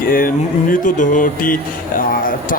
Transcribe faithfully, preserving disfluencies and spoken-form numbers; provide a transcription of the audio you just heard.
মৃতদেহটি।